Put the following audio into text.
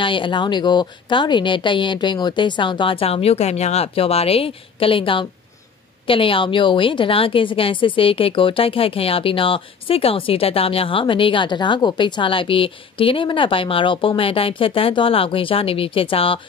ရဲ့အလောင်းတွေကိုကားတွေနဲ့တပ်ရင်းအတွင်းကိုတိတ်ဆောင်သွားကြောင်းမြို့ခံများကပြောပါတယ်။ကလင်အောင်မြို့ဝင်တရားကင်းစကန်စစ်ဆေးဂိတ်ကိုတိုက်ခိုက်ခံရပြီးနောက်စစ်ကောင်စီတပ်သားများဟာမနေ့ကတရားကိုပိတ်ချလိုက်ပြီးဒီကနေ့မနက်ပိုင်းမှာတော့ပုံမှန်အတိုင်းဖြတ်သန်းသွားလာခွင့်ရနေပြီဖြစ်ကြောင်း။